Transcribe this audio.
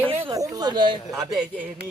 คุ้มสุดเลย ถามเจ๊เจมี